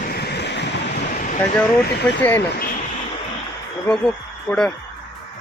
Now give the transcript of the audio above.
त्याच्यावर OTP आहे ना, बघू पुढं.